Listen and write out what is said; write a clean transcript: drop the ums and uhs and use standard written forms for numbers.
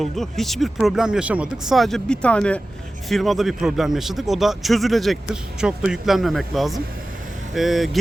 Oldu. Hiçbir problem yaşamadık. Sadece bir tane firmada bir problem yaşadık. O da çözülecektir. Çok da yüklenmemek lazım.